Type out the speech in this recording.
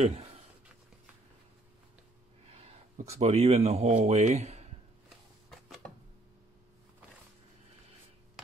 Good. Looks about even the whole way.